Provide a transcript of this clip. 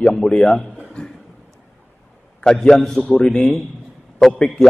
Yang mulia, kajian zuhur ini topik yang